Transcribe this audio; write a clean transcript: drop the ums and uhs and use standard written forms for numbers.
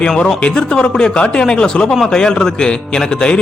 வரும். எதிர்த்து வரக்கூடிய காட்டு யானைகளை சுலபமா கையாளுறதுக்கு எனக்கு தைரியம்.